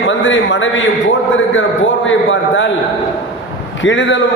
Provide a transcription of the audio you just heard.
மந்திரி மனைவியும் போர்த்திருக்கிற போர்வையை பார்த்தால் கிழிதலும்.